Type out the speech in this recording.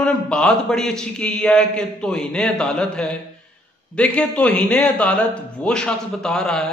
उन्होंने बात बड़ी अच्छी की है कि तौहीन अदालत है। देखें, तौहीन अदालत वो शख्स बता रहा है।